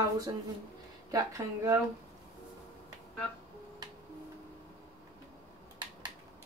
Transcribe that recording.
And that can go.